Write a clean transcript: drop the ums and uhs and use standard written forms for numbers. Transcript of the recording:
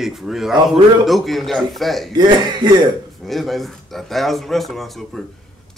For real. I moved to Paducah and got fat. You Yeah. It's like 1,000 restaurants up here.